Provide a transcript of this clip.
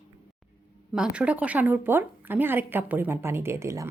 মাংসটা কষানোর পর আমি আরেক কাপ পরিমাণ পানি দিয়ে দিলাম।